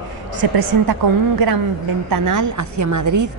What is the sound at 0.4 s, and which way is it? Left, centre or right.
Speech, right.